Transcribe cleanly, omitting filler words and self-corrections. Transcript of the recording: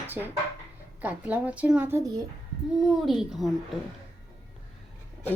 হচ্ছে কাতলা মাছের মাথা দিয়ে মুড়ি ঘন্ট।